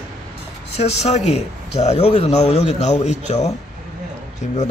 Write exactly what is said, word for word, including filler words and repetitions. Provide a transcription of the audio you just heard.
새싹이, 자, 여기도 나오고 여기도 나오고 있죠. 지금.